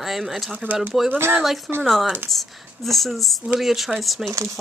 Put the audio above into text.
I talk about a boy, whether I like them or not. This is Lydia Tries to Make Me Fall.